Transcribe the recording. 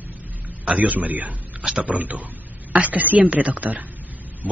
Adiós, María. Hasta pronto. Hasta siempre, doctor.